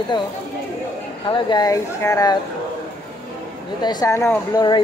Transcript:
Ito. Hello guys, shout out. Dito tayo sa ano, Blue.